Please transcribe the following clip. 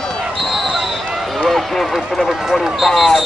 Red give to number 25.